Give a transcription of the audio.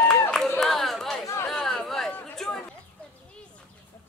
Давай, давай. Ну чё?